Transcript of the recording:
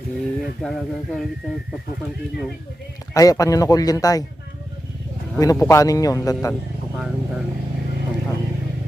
Di talaga sa kita papukan kinyo. Ay, panyo no kulyen tay. Winupukanin yon latan. Pukanin tan.